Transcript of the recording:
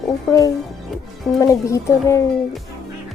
উপরের মানে ভিতরের।